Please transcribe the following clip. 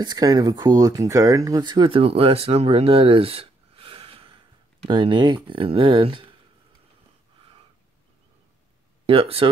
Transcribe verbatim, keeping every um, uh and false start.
It's kind of a cool looking card. Let's see what the last number in that is. nine eight, and then, yep, so.